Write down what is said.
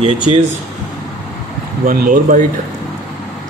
ये चीज़, one more bite.